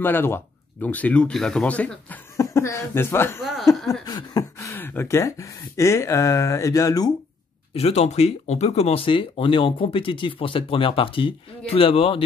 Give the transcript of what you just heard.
Maladroit. Donc c'est Lou qui va commencer, n'est-ce pas? Ok. Et eh bien Lou, je t'en prie, on peut commencer. On est en compétitif pour cette première partie. Tout d'abord,